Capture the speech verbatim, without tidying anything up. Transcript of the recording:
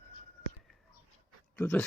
Тут ось.